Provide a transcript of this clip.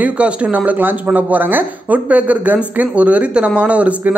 New costume நம்மளுக்கு launch பண்ண போகிறாங்க. வுட்பேக்கர் கன் ஸ்கின் ஒரு வெறித்தனமான ஒரு ஸ்கின்.